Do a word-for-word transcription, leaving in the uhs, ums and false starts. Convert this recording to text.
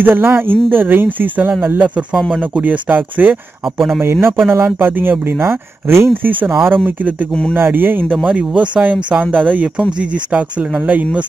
இதெல்லாம் இந்த ரெயின் சீசன்லாம் நல்லா பெர்ஃபார்ம் பண்ணக்கூடிய ஸ்டாக்ஸு. அப்போ நம்ம என்ன பண்ணலாம்னு பார்த்தீங்க அப்படின்னா, ரெயின் சீசன் ஆரம்பிக்கிறதுக்கு முன்னாடியே இந்த மாதிரி விவசாயம் சார்ந்த, அதாவது எஃப்எம்சிஜி ஸ்டாக்ஸில் நல்லா இன்வெஸ்ட்.